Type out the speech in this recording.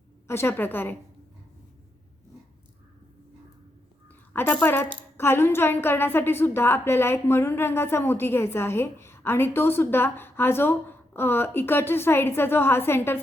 अशा प्रकारे. आता परत खालून जॉईन करण्यासाठी सुद्धा आपल्याला एक मरून रंगाचा मोती घ्यायचा आहे आणि तो सुद्धा हा जो इकडच्या साईडचा जो हा सेंटर.